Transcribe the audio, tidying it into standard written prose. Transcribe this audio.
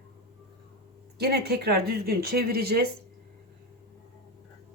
Gene tekrar düzgün çevireceğiz.